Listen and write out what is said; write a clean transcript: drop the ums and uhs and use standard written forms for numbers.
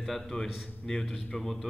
Detratores, neutros e promotores.